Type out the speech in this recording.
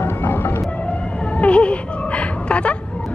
가자.